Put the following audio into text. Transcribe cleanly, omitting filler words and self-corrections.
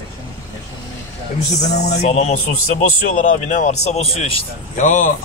Bir ben amına Salama sosise basıyorlar abi, ne varsa basıyor işte. Ya.